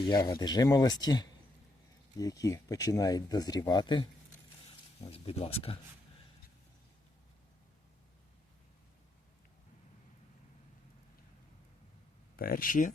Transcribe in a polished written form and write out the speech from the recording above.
Ягоди жимолості, які починають дозрівати. Ось, будь ласка. Перші.